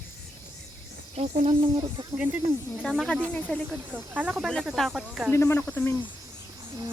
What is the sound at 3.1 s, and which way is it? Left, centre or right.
Speech, centre.